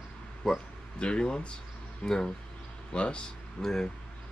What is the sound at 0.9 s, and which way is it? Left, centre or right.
Speech, left.